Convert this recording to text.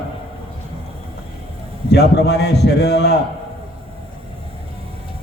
ज्याप्रमाणे शरीराला.